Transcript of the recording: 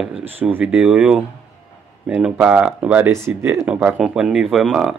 Sou videyo yo. Men nou pa deside, nou pa konprann li vrèman.